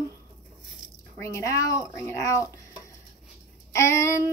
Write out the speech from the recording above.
Wring it out, wring it out. And